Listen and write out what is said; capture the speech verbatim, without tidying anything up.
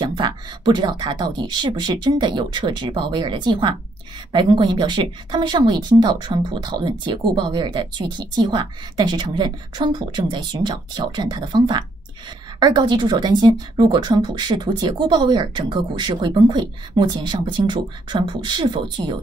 想法，不知道他到底是不是真的有撤职鲍威尔的计划。白宫官员表示，他们尚未听到川普讨论解雇鲍威尔的具体计划，但是承认川普正在寻找挑战他的方法。而高级助手担心，如果川普试图解雇鲍威尔，整个股市会崩溃。目前尚不清楚川普是否具有。